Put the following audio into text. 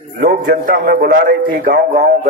लोग जनता हमें बुला रही थी गांव गांव।